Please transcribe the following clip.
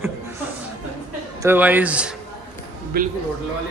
तो गाइस बिल्कुल होटल वाले।